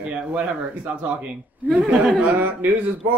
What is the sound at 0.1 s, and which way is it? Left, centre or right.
Speech, right.